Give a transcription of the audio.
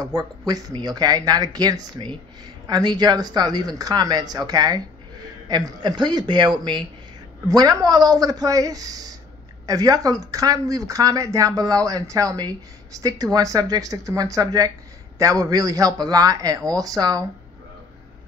Work with me, okay? Not against me. I need y'all to start leaving comments, okay? And please bear with me. When I'm all over the place, if y'all can kindly leave a comment down below and tell me, stick to one subject, stick to one subject, that would really help a lot. And also,